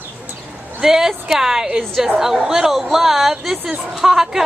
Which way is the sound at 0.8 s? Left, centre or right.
Centre.